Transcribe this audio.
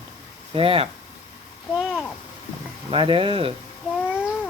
แซ่บ แซ่บ มาเด้อ เด้อ.